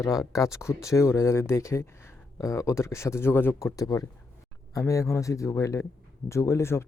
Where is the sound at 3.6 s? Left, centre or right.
Left.